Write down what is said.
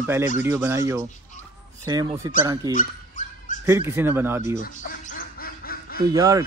पहले वीडियो बनाई हो सेम उसी तरह की, फिर किसी ने बना दी हो, तो यार।